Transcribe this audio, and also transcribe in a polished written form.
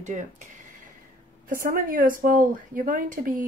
Do. For some of you as well, you're going to be